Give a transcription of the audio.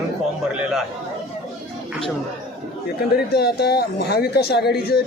Form भरलेला आहे. एकंदरीत आता महाविकास आघाडीचं.